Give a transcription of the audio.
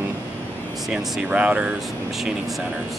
CNC routers, and machining centers.